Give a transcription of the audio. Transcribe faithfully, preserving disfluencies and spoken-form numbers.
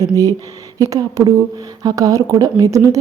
ఇక అప్పుడు ఆ కారు కూడా మిథునదే.